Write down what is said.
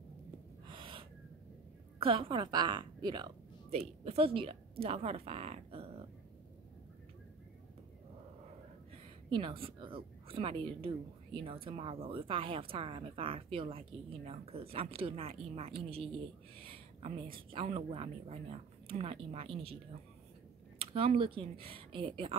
Cause I'm trying to find, you know, the first, you know, I'm trying to find, you know, somebody to do, you know, tomorrow, if I have time, if I feel like it, you know, because I'm still not in my energy yet. I mean, I don't know where I'm at right now. I'm not in my energy though. So I'm looking at